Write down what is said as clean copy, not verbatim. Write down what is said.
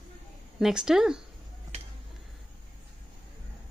Next.